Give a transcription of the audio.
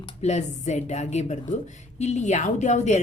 plus Z ಹಾಗೆ ಬರೆದು, ಇಲ್ಲಿ ಯಾವ್ದ್ಯಾವ್ದು.